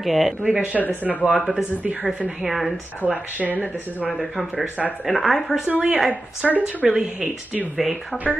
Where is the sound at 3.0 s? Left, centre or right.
Left.